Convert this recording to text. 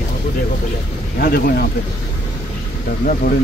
यहाँ को देखो पहले, यहाँ देखो, यहाँ पे डरना थोड़ी।